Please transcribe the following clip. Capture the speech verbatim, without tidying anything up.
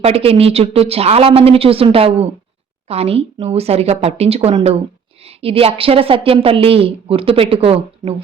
ఇప్పటికే నీ చుట్టూ చాలా మందిని చూసుంటావు, కానీ నువ్వు సరిగా పట్టించుకోనుండవు. ఇది అక్షర సత్యం తల్లి, గుర్తుపెట్టుకో. నువ్వు.